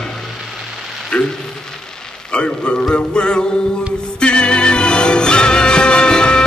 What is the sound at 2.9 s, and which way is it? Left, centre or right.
Music, left.